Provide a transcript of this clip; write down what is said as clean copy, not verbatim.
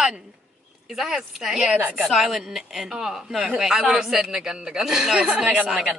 Is that how it's said? Yeah, it's silent and... No, wait. I would have said Nagun. No, it's no silent.